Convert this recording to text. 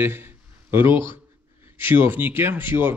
Ruch siłownikiem.